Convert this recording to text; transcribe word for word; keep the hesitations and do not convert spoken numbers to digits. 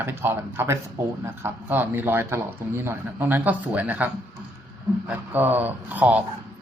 เป็นออรันเขาเป็น spruce นะครับ ก็มีรอยถลอกตรงนี้หน่อยนะตรงนั้นก็สวยนะครับ แล้วก็ขอบ